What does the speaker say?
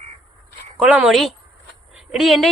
കൊള്ളാമോടി? എടി, എന്റെ.